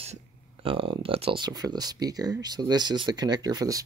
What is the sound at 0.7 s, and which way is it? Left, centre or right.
Speech, right.